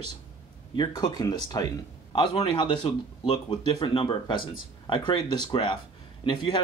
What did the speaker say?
You're cooking this Titan. I was wondering how this would look with different number of peasants. I created this graph, and if you had